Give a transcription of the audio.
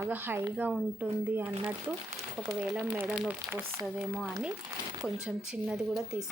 హైగా ఉంటుంది అన్నట్టు, ఒకవేళ మెడ నొప్పి వస్తుందేమో అని కొంచెం చిన్నది కూడా.